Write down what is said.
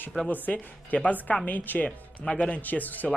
Para você, que é basicamente uma garantia se o celular